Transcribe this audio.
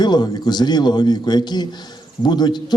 Похилого віку, зрілого віку, які будуть.